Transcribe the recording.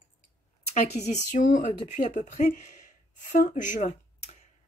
Acquisition depuis à peu près fin juin.